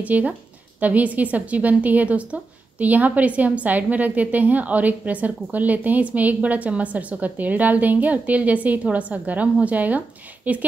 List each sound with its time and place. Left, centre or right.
0.0 s a woman's voice: right